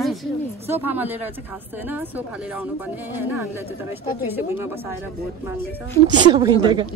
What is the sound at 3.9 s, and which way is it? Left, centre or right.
Speech, centre.